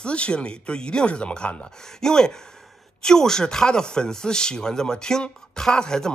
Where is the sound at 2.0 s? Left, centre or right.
Centre.